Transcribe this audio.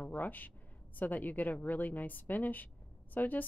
Rush so that you get a really nice finish. So just